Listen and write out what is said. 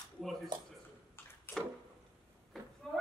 What is it, Cecil?